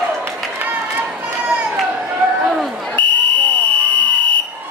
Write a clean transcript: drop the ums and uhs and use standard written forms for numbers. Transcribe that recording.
Oh my.